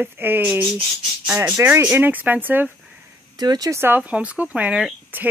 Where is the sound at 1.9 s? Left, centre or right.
Right.